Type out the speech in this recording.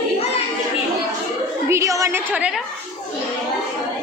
Video गर्ने छोडेर।